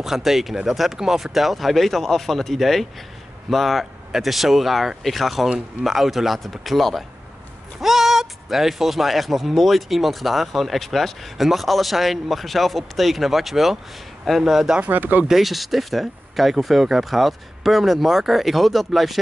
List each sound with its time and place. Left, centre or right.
0.0 s speech: centre
14.9 s speech: right
15.2 s speech: centre